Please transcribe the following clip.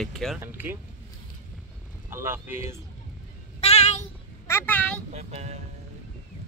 Take care. কি, আল্লাহ হাফিজ। Bye. Bye bye. Bye bye.